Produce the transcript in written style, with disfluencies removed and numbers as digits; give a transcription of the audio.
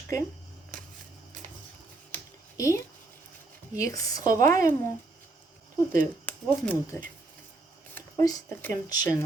І їх сховаємо туди, вовнутрь. Ось таким чином.